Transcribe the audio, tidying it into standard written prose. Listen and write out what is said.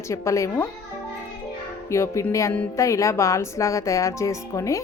చెప్పలేము. ఇగో పిండి అంతా ఇలా బాల్స్ లాగా తయారు చేసుకొని.